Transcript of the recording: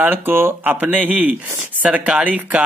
को अपने ही सरकारी।